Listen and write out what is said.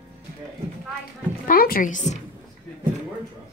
Palm trees.